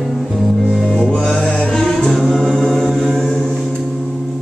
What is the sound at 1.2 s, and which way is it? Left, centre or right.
Music, centre.